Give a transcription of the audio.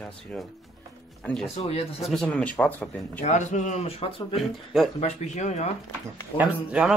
Das wieder. Achso, ja, das müssen wir mit Schwarz verbinden. Ja, das müssen wir noch mit Schwarz verbinden. Ja. Zum Beispiel hier, ja. Wir haben